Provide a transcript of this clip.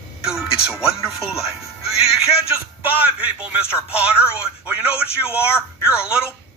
To It's a Wonderful Life. You can't just buy people, Mr. Potter. Well, you know what you are? You're a little.